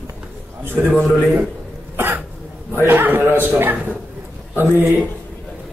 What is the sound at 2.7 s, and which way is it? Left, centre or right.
A man's voice, right.